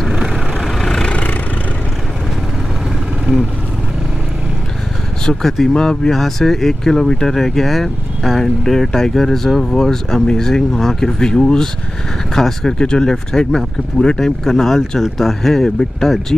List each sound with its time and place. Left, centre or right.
0.7 s vehicle: centre
1.0 s vehicle: left
5.2 s speech: centre